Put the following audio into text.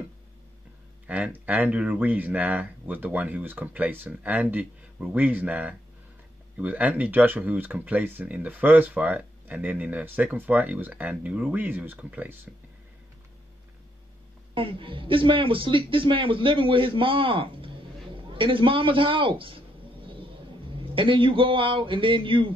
And Andy Ruiz now was the one who was complacent. Andy Ruiz now, it was Anthony Joshua who was complacent in the first fight, and then in the second fight, it was Andy Ruiz who was complacent. This man was living with his mom in his mama's house. And then you go out and then you